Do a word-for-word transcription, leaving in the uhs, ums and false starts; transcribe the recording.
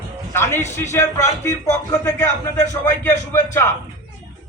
ধানের শীষের প্রার্থীর পক্ষ থেকে আপনাদের সবাইকে শুভেচ্ছা।